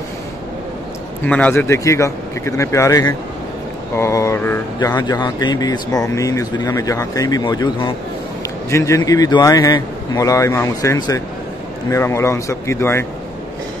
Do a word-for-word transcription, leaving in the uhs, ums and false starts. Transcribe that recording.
मनाजिर देखिएगा कि कितने प्यारे हैं। और जहाँ जहाँ कहीं भी इस मोमिनीन इस दुनिया में जहाँ कहीं भी मौजूद हों, जिन जिन की भी दुआएं हैं मौला इमाम हुसैन से, मेरा मौला उन सब की दुआएं।